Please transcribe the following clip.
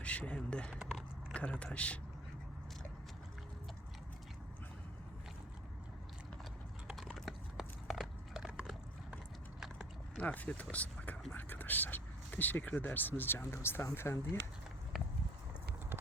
Hem de Karataş. Afiyet olsun bakalım arkadaşlar. Teşekkür edersiniz Can Dost hanımefendiye.